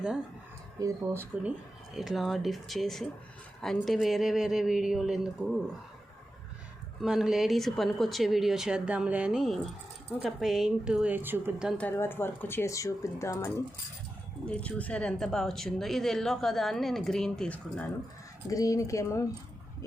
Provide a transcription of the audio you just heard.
ఇది పోసుకుని ఇట్లా డిప్ చేసి, అంటే వేరే వేరే వీడియోలు ఎందుకు, మన లేడీస్ పనికొచ్చే వీడియో చేద్దాంలే అని ఇంకా పెయింట్ వేసి చూపిద్దాం, తర్వాత వర్క్ చేసి చూపిద్దామని. ఇది చూసారు ఎంత బాగా వచ్చిందో. ఇది ఎల్లో కదా అని నేను గ్రీన్ తీసుకున్నాను. గ్రీన్కి ఏమో.